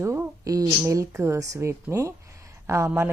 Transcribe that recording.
ఈ మిల్క్ స్వీట్ని. మన.